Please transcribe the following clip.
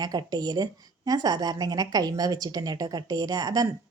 Cut ചെയ്യൽ. ഞാൻ സാധാരണ ഇങ്ങനെ കൈമ വെച്ചിട്ട് തന്നെ കേട്ടോ കട്ട് ചെയ്യൽ. അതാ.